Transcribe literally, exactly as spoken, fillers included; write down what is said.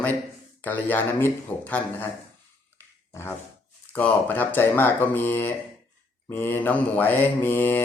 มิตรกัลยาณมิตรหกท่านนะฮะ นะครับ ก็ประทับใจมากก็มี มีน้องหมวยมี